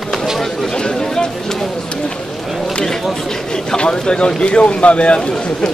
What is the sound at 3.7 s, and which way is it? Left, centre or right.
Speech, left.